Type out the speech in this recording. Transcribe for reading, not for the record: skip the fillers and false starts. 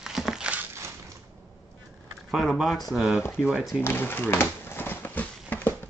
Final box of PYT number 3.